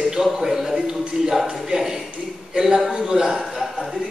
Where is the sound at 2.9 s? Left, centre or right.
Right.